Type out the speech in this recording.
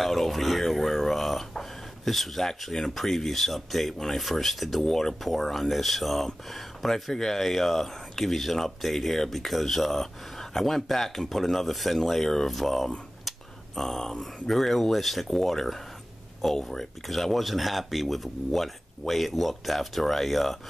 Out over here where this was actually in a previous update when I first did the water pour on this, but I figure I give you an update here because I went back and put another thin layer of realistic water over it because I wasn't happy with what way it looked after I